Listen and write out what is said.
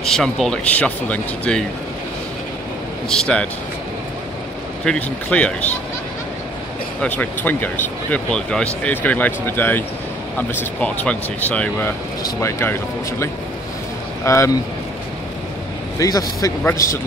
Shambolic shuffling to do instead, including some Clios. Oh, sorry, Twingos. I do apologise. It is getting late in the day, and this is part 20, so just the way it goes, unfortunately. These, I think, were registered